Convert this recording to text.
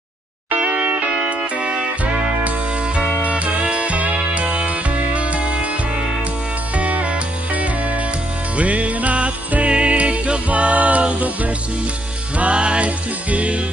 When I think of all the blessings Christ has given.